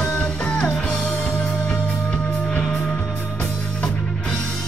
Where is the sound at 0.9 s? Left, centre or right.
Centre.